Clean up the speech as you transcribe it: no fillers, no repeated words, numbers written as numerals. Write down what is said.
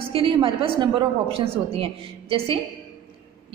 उसके लिए हमारे पास number of options होती हैं, जैसे।